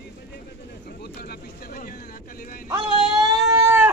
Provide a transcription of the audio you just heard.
کبوتر لا پچھتے۔